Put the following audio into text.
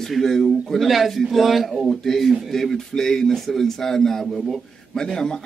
Suke ukhona Last boy. Oh, David Flay nesebenzisana nabo, yabo, maningi ama.